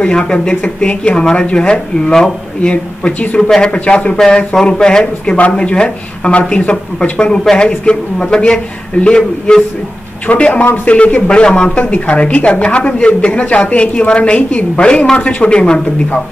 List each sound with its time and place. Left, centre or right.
0.0 s speech: centre
3.7 s speech: left
10.2 s a man's voice: left